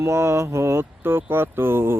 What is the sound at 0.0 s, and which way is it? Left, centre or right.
Speech, right.